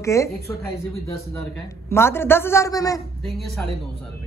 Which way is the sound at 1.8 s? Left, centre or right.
Centre.